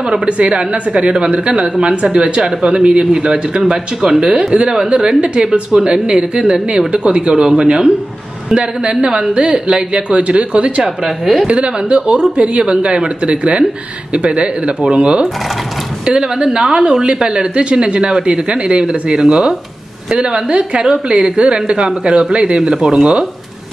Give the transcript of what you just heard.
முறைப்படி செய்கிற அன்னாசி கறியோட வந்திருக்கேன். அதுக்கு மண் சட்டி வச்சு அடுப்பை வந்து மீடியம் ஹீட்டில் வச்சிருக்கேன். வச்சுக்கொண்டு இதில் வந்து 2 டேபிள் ஸ்பூன் எண்ணெய் இருக்குது. இந்த எண்ணெயை விட்டு கொதிக்க விடுவோம் கொஞ்சம். இந்த இருக்கு இந்த எண்ணெய் வந்து லைட்லியாக கொதிச்சிருக்கு. கொதிச்சா பிறகு இதில் வந்து ஒரு பெரிய வெங்காயம் எடுத்திருக்கிறேன். இப்போ இதை இதில் போடுங்க. இதில் வந்து 4 உள்ளி பல் எடுத்து சின்ன சின்ன வெட்டி இருக்கேன். இதையும் இதில் செய்யுங்கோ. இதில் வந்து கருவேப்பிலை இருக்குது, 2 காம்பு கருவேப்பிலை, இதையும் இதில் போடுங்கோ.